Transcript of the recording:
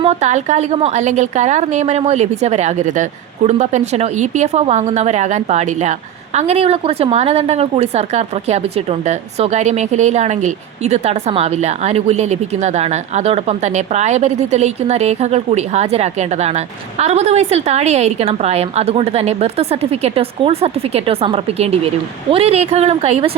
താൽക്കാലികമോ അല്ലെങ്കിൽ കരാർ നിയമനമോ ലഭിച്ചവരാകരുത്. കുടുംബ പെൻഷനോ EPFO വാങ്ങുന്നവരാകാൻ പാടില്ല. അങ്ങനെയുള്ള കുറച്ച് മാനദണ്ഡങ്ങൾ കൂടി സർക്കാർ പ്രഖ്യാപിച്ചിട്ടുണ്ട്. സ്വകാര്യ മേഖലയിലാണെങ്കിൽ ഇത് തടസ്സമാവില്ല, ആനുകൂല്യം ലഭിക്കുന്നതാണ്. അതോടൊപ്പം തന്നെ പ്രായപരിധി തെളിയിക്കുന്ന രേഖകൾ കൂടി ഹാജരാക്കേണ്ടതാണ്. 60 വയസ്സിൽ താഴെയായിരിക്കണം പ്രായം. അതുകൊണ്ട് തന്നെ ബർത്ത് സർട്ടിഫിക്കറ്റോ സ്കൂൾ സർട്ടിഫിക്കറ്റോ സമർപ്പിക്കേണ്ടി വരും. ഒരു രേഖകളും കൈവശം.